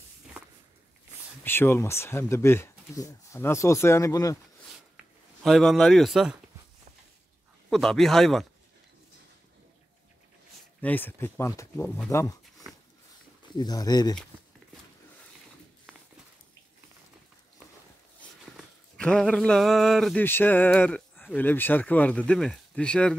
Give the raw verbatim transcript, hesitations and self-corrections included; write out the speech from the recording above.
Bir şey olmaz. Hem de bir nasıl olsa yani bunu hayvanlar yiyorsa bu da bir hayvan. Neyse, pek mantıklı olmadı ama idare edin. Karlar düşer. Öyle bir şarkı vardı değil mi? Düşer.